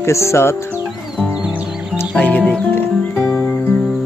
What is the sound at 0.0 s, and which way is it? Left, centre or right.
Speech, left.